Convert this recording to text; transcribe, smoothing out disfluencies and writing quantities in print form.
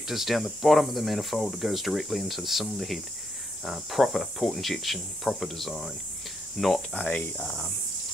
Down the bottom of the manifold, it goes directly into the cylinder head. Proper port injection, proper design, not a